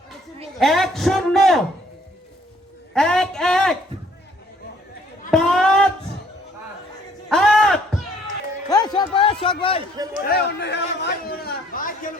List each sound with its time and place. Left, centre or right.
0.6 s a man's voice: centre
2.9 s a man's voice: centre
5.3 s music: centre
7.3 s a sound: centre
9.0 s a man's voice: centre
10.2 s a man's voice: left